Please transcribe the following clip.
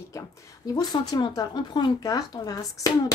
Niveau sentimental, on prend une carte, on verra ce que ça nous